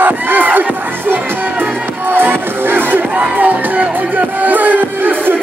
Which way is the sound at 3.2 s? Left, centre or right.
Right.